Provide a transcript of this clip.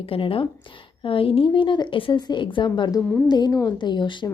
ಕನ್ನಡ. ನೀವೇನಾದರೂ SLC exam ಬರೆದು ಮುಂದೇನು ಅಂತ ಯೋಚನೆ.